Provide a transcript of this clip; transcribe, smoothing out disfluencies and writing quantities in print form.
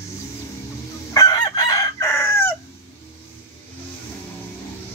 (no speech)